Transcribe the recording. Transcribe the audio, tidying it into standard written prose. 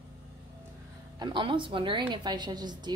I'm almost wondering if I should just do